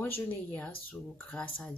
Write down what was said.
Bon jounen yè sou gras a.